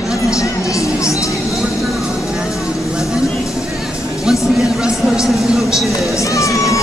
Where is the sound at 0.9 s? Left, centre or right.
Left.